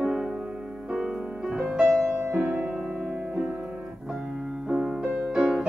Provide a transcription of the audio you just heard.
(no speech)